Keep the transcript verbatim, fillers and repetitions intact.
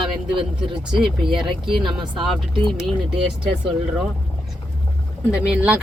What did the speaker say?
வெந்து வந்துருச்சு. இப்போ இறக்கி நம்ம சாப்பிட்டுட்டு மீன் டேஸ்ட்டாக சொல்கிறோம். இந்த மீன்லாம்.